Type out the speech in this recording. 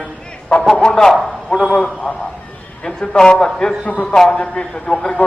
తప్పకుండా కూటమి గెలిచిన తర్వాత చేసి చూపిస్తామని చెప్పి ప్రతి ఒక్కరికి.